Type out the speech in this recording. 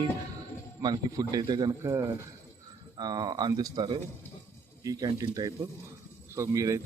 మనకి ఫుడ్ అయితే కనుక అందిస్తారు ఈ canteen type. So మీరైతే.